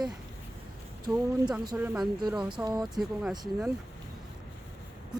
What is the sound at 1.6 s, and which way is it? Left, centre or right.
Speech, centre.